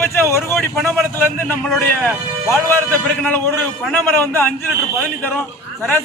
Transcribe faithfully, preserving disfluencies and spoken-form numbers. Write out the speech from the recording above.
ஒரு கோடி பனைமரத்துல இருந்து நம்மளுடைய வாழ்வாதாரத்தை பெருக்கினால ஒரு பனைமரம் வந்து அஞ்சு லிட்டர் பதனி தரும். சராசரி.